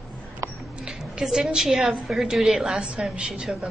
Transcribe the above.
Because didn't she have her due date last time she took on?